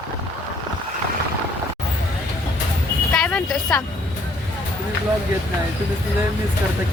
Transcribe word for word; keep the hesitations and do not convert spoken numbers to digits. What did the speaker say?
काय म्हणतोस सांग. तुम्ही ब्लॉग घेत नाही, तुम्ही लय मिस करता.